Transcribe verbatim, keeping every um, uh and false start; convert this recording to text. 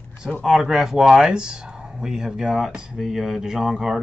So autograph-wise, we have got the uh, Dijon card.